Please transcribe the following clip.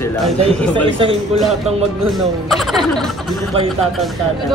Ay, dahil isa-isahin ko lahat ng magno-no. Hindi ko kayo tatantanan.